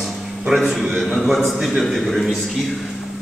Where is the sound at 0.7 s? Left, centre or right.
Centre.